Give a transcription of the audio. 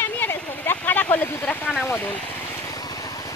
আমি আর শুনি দেখ কাদা করলে জুতোটা কানা মতন।